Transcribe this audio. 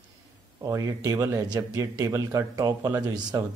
और ये टेबल है, जब ये टेबल का टॉप वाला जो हिस्सा होता